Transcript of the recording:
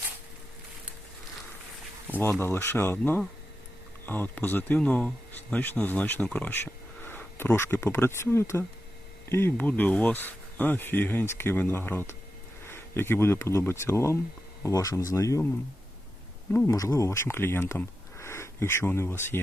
Вада лише одна, а от позитивного значно-значно краще. Трошки попрацюєте, і буде у вас офігенський виноград, який буде подобатися вам, вашим знайомим, ну і, можливо, вашим клієнтам, якщо вони у вас є.